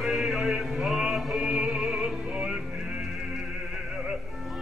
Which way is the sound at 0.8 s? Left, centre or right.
Centre.